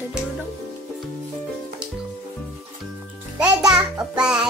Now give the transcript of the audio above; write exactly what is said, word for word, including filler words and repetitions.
Dulu dong. Dadah, Opa.